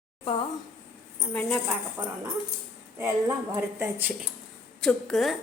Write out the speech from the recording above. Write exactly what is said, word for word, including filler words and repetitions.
இப்போது நம்ம என்ன பார்க்க போகிறோம்னா, எல்லாம் வறுத்தாச்சு. சுக்கு.